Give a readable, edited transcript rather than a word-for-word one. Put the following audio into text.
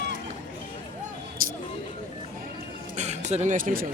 Sir, ಇನ್ನು ಎಷ್ಟು ನಿಮಿಷ?